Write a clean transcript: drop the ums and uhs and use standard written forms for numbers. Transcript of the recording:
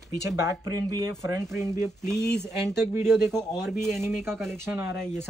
पीछे back print भी है, फ्रंट प्रिंट भी है। प्लीज एंड तक वीडियो देखो, और भी एनिमे का कलेक्शन आ रहा है। ये।